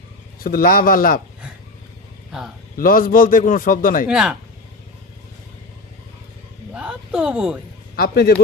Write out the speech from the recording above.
শুধু লাভ আর লাভ। হ্যাঁ। লস বলতে কোনো শব্দ নাই। না, লাভ তো হবই। আপনি যে।